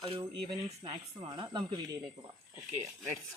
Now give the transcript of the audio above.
ഒരു ഈവനിങ് സ്നാക്സുമാണ്. നമുക്ക് വീഡിയോയിലേക്ക് പോകാം. Okay, let's.